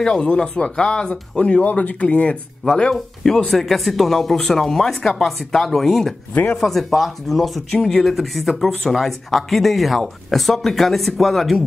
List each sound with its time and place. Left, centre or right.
0.0 s speech: centre
2.9 s speech: centre
6.3 s speech: left
6.6 s speech: centre